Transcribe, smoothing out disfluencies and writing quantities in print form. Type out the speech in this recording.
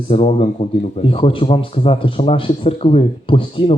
Se roagă în continuu pentru І хочу вам сказати, що наші церкви постійно.